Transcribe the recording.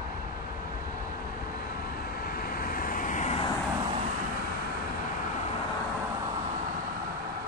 (no speech)